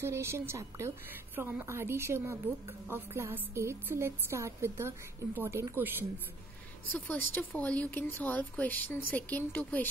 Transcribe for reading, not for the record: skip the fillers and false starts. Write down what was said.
Mensuration chapter from R.D. Sharma book of class 8. So let's start with the important questions. So first of all, you can solve question second to question